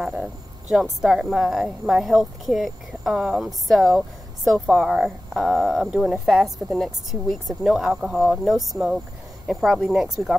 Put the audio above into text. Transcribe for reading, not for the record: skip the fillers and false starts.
Gotta jumpstart my health kick. So far, I'm doing a fast for the next 2 weeks of no alcohol, no smoke, and probably next week I'll